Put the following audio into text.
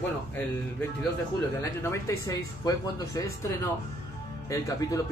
Bueno, el 22 de julio del año 96 fue cuando se estrenó el capítulo.